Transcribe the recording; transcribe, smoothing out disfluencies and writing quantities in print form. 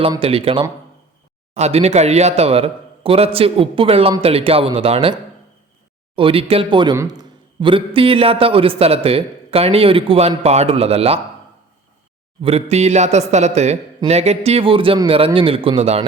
തെളിക്കണം. അതിന് കഴിയാത്തവർ കുറച്ച് ഉപ്പുവെള്ളം തെളിക്കാവുന്നതാണ്. ഒരിക്കൽ പോലും വൃത്തിയില്ലാത്ത ഒരു സ്ഥലത്ത് കണിയൊരുക്കുവാൻ പാടുള്ളതല്ല. വൃത്തിയില്ലാത്ത സ്ഥലത്ത് നെഗറ്റീവ് ഊർജം നിറഞ്ഞു നിൽക്കുന്നതാണ്.